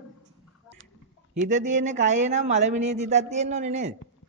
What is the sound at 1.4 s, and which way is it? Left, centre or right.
Speech, right.